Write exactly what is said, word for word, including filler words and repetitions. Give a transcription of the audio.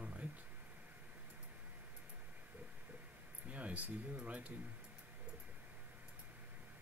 All right. Yeah, you see here the writing.